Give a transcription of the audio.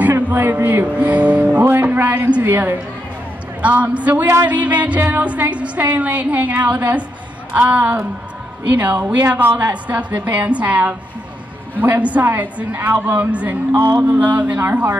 Gonna play for you. One right into the other. So we are the Evangenitals. Thanks for staying late and hanging out with us. You know, we have all that stuff that bands have. Websites and albums and all the love in our heart.